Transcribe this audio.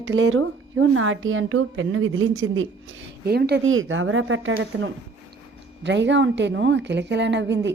లేరు? You naughty అంటూ pen విదిలించింది. ఏమిటది? గాబరా పెట్టాడతను. డ్రైగా ఉంటేను కిలకిలా నవ్వింది.